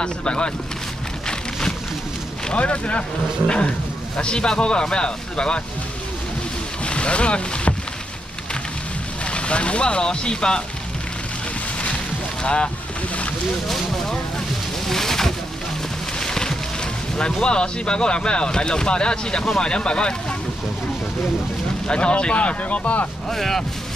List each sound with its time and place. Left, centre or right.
0.0 s speech: left
2.5 s speech: left
6.8 s speech: left
9.2 s speech: left
12.4 s speech: left
14.9 s vehicle: centre
16.2 s music: centre
17.2 s speech: left
21.8 s speech: left
23.3 s speech: centre